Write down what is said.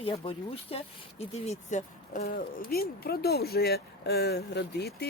Я борюся, і дивіться, він продовжує родити.